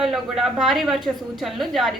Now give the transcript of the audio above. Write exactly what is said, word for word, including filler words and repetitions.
కూడా భారీ వర్ష సూచనలు జారీ.